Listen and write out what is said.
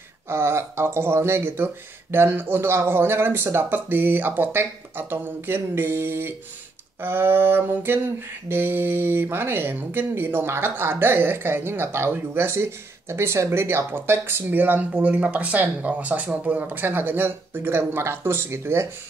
alkoholnya gitu. Dan untuk alkoholnya kalian bisa dapat di apotek atau mungkin di mana ya? Mungkin di Indomaret ada ya, kayaknya nggak tahu juga sih. Tapi saya beli di apotek 95%, kalau nggak salah 95%, harganya 7.500 gitu ya.